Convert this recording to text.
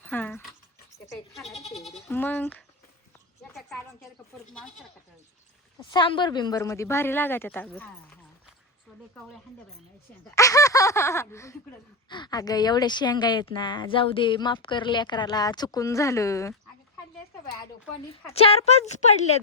हा. ते काही खाणार ते एवढे. मग. एका कालवण केलं का परत माणसाला कटाळा येतो. सांबर बिंबर मध्ये भारी लागायच्यात अगं. हा हा तो लय कवळ्या हांड्या बाई माझ्या शेंगा. खाली बघ इकडं. अगं, एवढ्या शेंगा आहेत ना, जाऊ दे, माफ कर लेकराला, चुकून झालं. अगं, खाल्ले असतं बाई आलो कोणी खात. चार पाच पडल्यात.